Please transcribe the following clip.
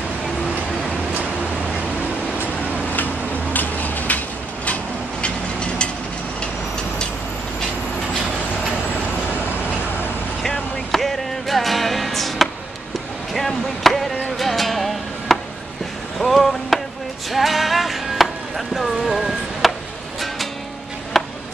Can we get it right? Can we get it right? Oh, and if we try, I know.